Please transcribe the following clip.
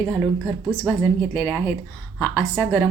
घालून खरपूस भाजून घेतलेले आहेत. हा असा गरम.